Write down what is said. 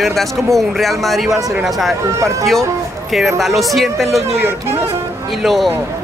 De verdad es como un Real Madrid-Barcelona, o sea, un partido que de verdad lo sienten los neoyorquinos y lo